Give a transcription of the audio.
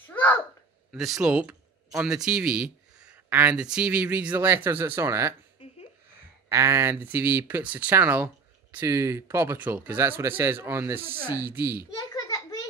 Slope. The slope on the TV, and the TV reads the letters that's on it, and the TV puts the channel to Paw Patrol, because that's what it says on the CD. Yeah, because we